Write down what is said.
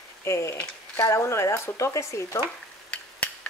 Cada uno le da su toquecito.